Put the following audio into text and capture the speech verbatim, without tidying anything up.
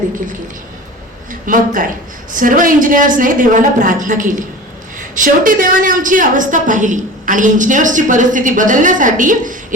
देखील केली. मग काय, सर्व इंजिनियर्सने देवाला प्रार्थना केली. शेवटी देवाने आमची अवस्था पाहिली आणि इंजिनियर्सची परिस्थिती बदलण्यासाठी.